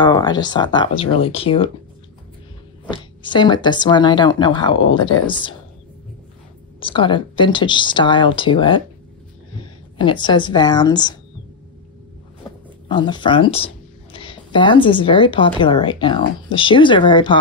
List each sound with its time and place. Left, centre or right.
0.0 s speech: centre
2.9 s speech: centre
6.8 s speech: centre
12.4 s a sound: centre
12.8 s speech: centre